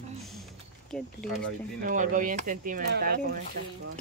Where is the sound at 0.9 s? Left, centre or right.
Centre.